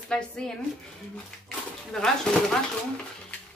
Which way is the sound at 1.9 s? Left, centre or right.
Centre.